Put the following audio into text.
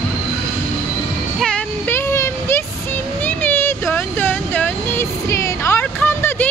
Pembe hem de simli mi? Dön dön dön Nesrin. Arkanda.